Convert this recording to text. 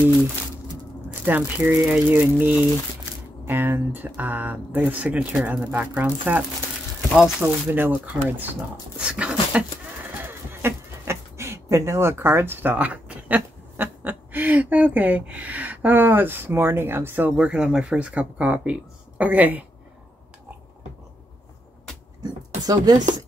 Stamperia, You and Me, and the signature and the background set. Also vanilla cardstock. Vanilla cardstock. Okay. Oh, it's morning. I'm still working on my first cup of coffee. Okay. So this